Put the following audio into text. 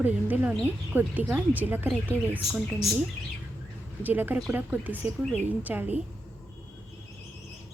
ఇప్పుడు ఇందులోనే కొద్దిగా జీలకర్ర అయితే వేసుకుంటుంది. జీలకర్ర కూడా కొద్దిసేపు వేయించాలి.